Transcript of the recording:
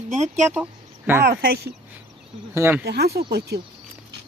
નથી કહેતો માળ થાય છે. એમ. તે હાસુ કોઈ થયું.